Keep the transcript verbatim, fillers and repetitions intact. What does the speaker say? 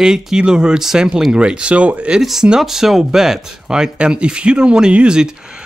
eight kilohertz sampling rate. So it's not so bad, right? And if you don't want to use it,